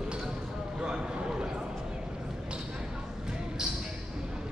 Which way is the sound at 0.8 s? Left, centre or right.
Right.